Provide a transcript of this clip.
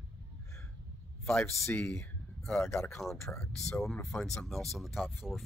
5C got a contract. So I'm going to find something else on the top floor.